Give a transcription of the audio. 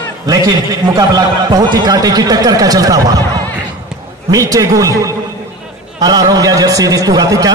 लेकिन मुकाबला बहुत ही कांटे की टक्कर का चलता हुआ। मीटे गोल अरा रंग जर्सी को गाते।